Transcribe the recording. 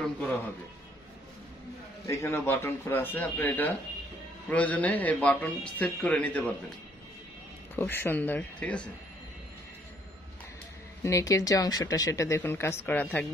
করা হবে, এখানে বাটন করা আছে, আপনি এটা প্রয়োজনে এই বাটন সেট করে নিতে পারবেন। খুব সুন্দর। ঠিক আছে, নেকের যে অংশটা সেটা দেখুন কাজ করা থাকবে।